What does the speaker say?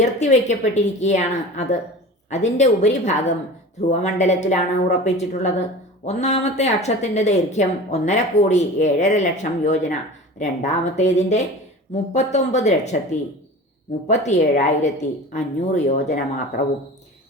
ഉയർത്തിവയ്ക്കപ്പെട്ടിരിക്കുകയാണ് അത്. അതിന്റെ ഉപരിഭാഗം ധ്രുവമണ്ഡലത്തിലാണ് ഉറപ്പിച്ചിട്ടുള്ളത്. ഒന്നാമത്തെ അക്ഷത്തിന്റെ ദൈർഘ്യം 1.5 കോടി 7.5 ലക്ഷം യോജന. രണ്ടാമത്തേതിന്റെ 39,37,500 യോജന മാത്രവും.